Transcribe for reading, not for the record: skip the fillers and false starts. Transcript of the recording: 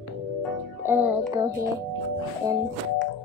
Go here and.